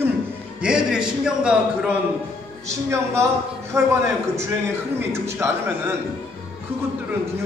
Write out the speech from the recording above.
그럼 얘네들의 신경과 그런 신경과 혈관의 그 주행의 흐름이 좋지가 않으면은 그것들은.